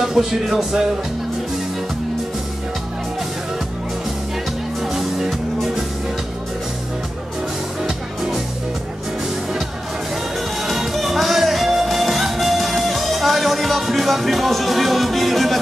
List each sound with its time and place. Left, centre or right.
0.0 s speech: centre
4.8 s music: centre
10.6 s music: centre